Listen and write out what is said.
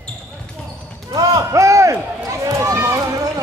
Hey!